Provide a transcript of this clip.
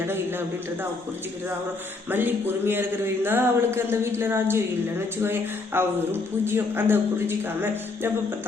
இடம் இல்லை அப்படின்றத அவ புரிஞ்சுக்கிட்டு தான் ஆகணும். மல்லி பொறுமையா இருக்கிற வரையும் தான் அவளுக்கு அந்த வீட்டுல ராஜ்யம் இல்லைன்னு வச்சுக்கோங்க. அவ வெறும் பூஜ்ஜியம். அந்த புரிஞ்சிக்காம எப்ப.